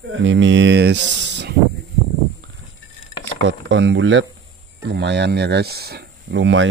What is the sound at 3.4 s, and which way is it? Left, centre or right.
Speech, right.